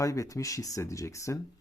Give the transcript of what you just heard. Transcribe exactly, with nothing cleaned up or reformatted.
Kaybetmiş hissedeceksin.